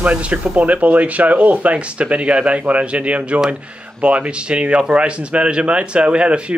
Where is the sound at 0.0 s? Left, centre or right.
Right.